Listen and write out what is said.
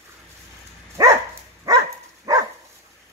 (no speech)